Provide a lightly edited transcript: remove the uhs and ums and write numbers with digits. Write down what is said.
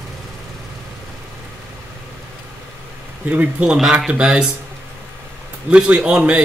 He'll be pulling back to base. Literally on me.